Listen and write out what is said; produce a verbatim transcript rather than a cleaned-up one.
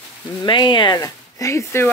Man, they threw